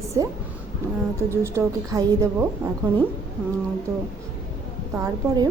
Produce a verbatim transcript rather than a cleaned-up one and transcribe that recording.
এসছে, তো জুসটা ওকে খাইয়ে দেবো এখনই। তো তারপরে।